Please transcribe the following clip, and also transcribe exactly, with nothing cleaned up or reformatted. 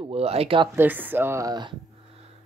Well, I got this, uh,